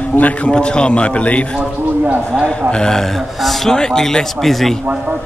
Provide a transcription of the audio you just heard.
Nakhon Pathom, I believe. Slightly less busy.